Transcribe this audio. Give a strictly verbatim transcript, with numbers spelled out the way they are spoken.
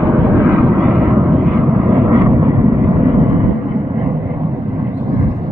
(no speech)